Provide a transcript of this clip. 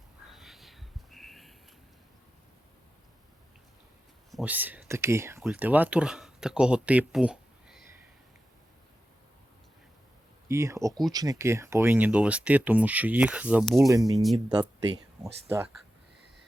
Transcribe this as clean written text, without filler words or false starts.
Ось такий культиватор такого типу. І окучники повинні довести, тому що їх забули мені дати. Ось так.